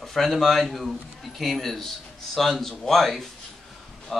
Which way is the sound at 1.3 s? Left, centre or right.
Centre.